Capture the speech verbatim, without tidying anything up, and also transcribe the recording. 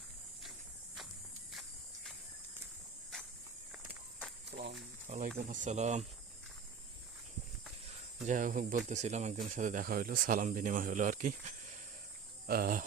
ওয়ালাইকুম আসসালাম। যাই হোক, বলতেছিলাম একজনের সাথে দেখা হইলো, সালাম বিনিময় হলো আর কি। আহ,